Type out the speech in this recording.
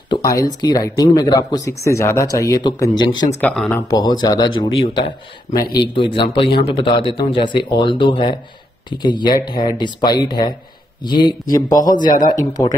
तो आइल्स की राइटिंग में अगर आपको 6 से ज्यादा चाहिए तो कंजंक्शंस का आना बहुत ज्यादा जरूरी होता है। मैं एक दो एग्जांपल यहाँ पे बता देता हूँ, जैसे ऑल्दो है, ठीक है, येट है, डिस्पाइट है, ये बहुत ज्यादा इंपॉर्टेंट।